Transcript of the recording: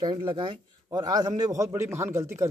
Tent लगाएं। और आज हमने बहुत बड़ी महान गलती कर।